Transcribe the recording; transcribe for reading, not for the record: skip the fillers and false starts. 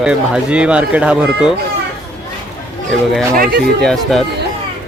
भाजी मार्केट हा भरतो. हे बघा, या मावशी इथे असतात.